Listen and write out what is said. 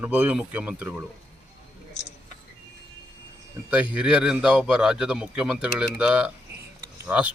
ಅನುಭವಿ ಮುಖ್ಯಮಂತ್ರಿಗಳು. ಇಂಥ ಹಿರಿಯರಿಂದ, ಒಬ್ಬ ರಾಜ್ಯದ ಮುಖ್ಯಮಂತ್ರಿಗಳಿಂದ ರಾಷ್ಟ್ರ.